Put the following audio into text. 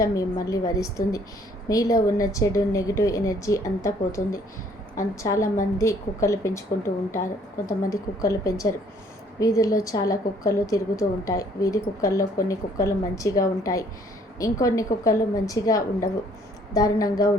మిమ్మల్ని వరిస్తుంది. మీలో ఉన్న చెడు నెగిటివ్ ఎనర్జీ అంతా పోతుంది. చాలామంది కుక్కలు పెంచుకుంటూ ఉంటారు. కొంతమంది కుక్కలు పెంచరు. వీధుల్లో చాలా కుక్కలు తిరుగుతూ ఉంటాయి. వీధి కుక్కల్లో కొన్ని కుక్కలు మంచిగా ఉంటాయి. ఇంకొన్ని కుక్కలు మంచిగా ఉండవు, దారుణంగా.